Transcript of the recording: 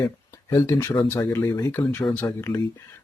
Health insurance ಆಗಿರಲಿ, vehicle insurance ಆಗಿರಲಿ.